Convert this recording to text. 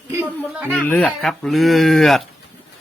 มีเลือดครับเลือด